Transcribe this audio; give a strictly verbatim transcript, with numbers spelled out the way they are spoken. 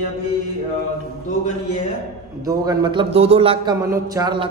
अभी दो गन ये है, दो गन मतलब दो दो लाख का मानो चार लाख।